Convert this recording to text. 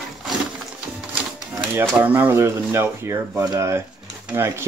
Yep, I remember there's a note here, but I'm going to